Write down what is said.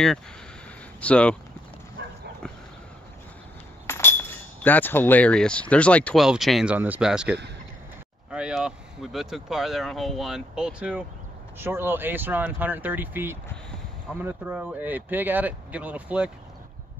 Here. So that's hilarious. There's like 12 chains on this basket. All right, y'all, we both took par there on hole one. Hole two, short little ace run, 130 feet. I'm gonna throw a pig at it, give it a little flick.